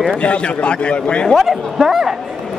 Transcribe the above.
What is that?